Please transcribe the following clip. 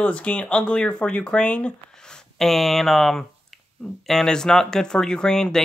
Is getting uglier for Ukraine, and is not good for Ukraine.